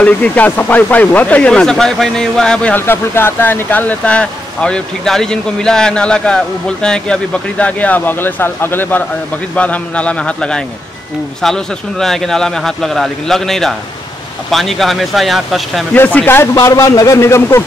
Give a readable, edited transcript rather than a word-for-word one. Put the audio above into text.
कि क्या सफाई वफाई हुआ था? ये सफाई वफाई नहीं हुआ है, भाई हल्का फुल्का आता है, निकाल लेता है। और ये ठेकेदारी जिनको मिला है नाला का, वो बोलते हैं कि अभी बकरीद आ गया, अब अगले साल, अगले बार बकरीद बाद हम नाला में हाथ लगाएंगे। वो सालों से सुन रहे हैं कि नाला में हाथ लग रहा है, लेकिन लग नहीं रहा है। अब पानी का हमेशा यहाँ कष्ट है। ये शिकायत बार बार नगर निगम को।